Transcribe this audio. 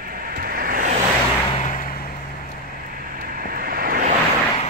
(no speech)